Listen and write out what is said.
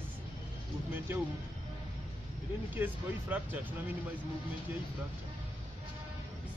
Movement ya huyu mtu. In any case, kwa hii fracture tuna minimize movement ya hii fracture.